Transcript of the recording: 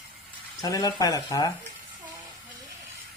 ชอบเล่นรถไฟเหรอคะ